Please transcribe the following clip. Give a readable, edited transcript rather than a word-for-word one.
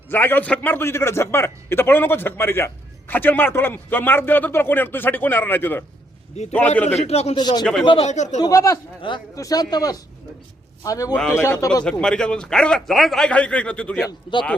जागेवर झक मार तुझी तिकडे झक मार. इथं पळू नको झक मारीच्या. खाचेल मार तुला. तुला मार दिला तर तुला कोण येणार? तुझ्यासाठी कोण येणार नाही तिथं. तुला दिलं तरी. टाकून त्याच्यावर. गप आहे. तू का बस, तू शांत बस. आम्ही बोलतो, शांत बस नालायका, तुला झक तू. मारीच्या काय रे, जा, जाय खाली इकडे इकडे तुझ्या. जातो.